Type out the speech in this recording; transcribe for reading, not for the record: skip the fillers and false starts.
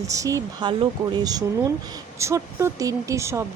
বলছি, ভালো করে শুনুন। ছোট্ট তিনটি শব্দ।